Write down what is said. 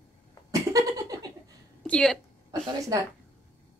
Cute. What color is that?